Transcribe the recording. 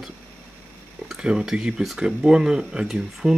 Такая вот египетская бона, 1 фунт.